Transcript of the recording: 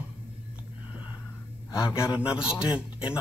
I've got another stint in the